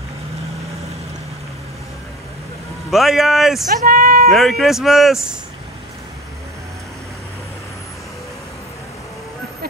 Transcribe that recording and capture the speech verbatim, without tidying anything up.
Bye guys! Bye bye! Merry Christmas!